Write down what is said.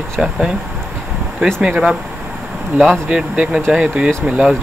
चाहता है। तो इसमें अगर आप लास्ट डेट देखना चाहें तो ये इसमें लास्ट।